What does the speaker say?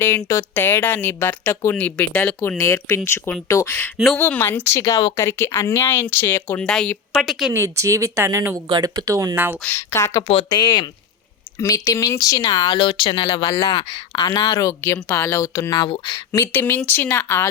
ఏంటో తేడా నీ భర్తకు నీ బిడ్డలకు నేర్పించుకుంటూ నువ్వు మంచిగా ఒకరికి అన్యాయం చేయకుండా ఇప్పటికీ నీ జీవితాన్ని నువ్వు గడుపుతూ ఉన్నావు. కాకపోతే మితిమించిన ఆలోచనల వల్ల అనారోగ్యం పాలవుతున్నావు. మితిమించిన.